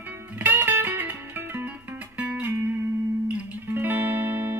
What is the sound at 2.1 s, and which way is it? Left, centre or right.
Music, right.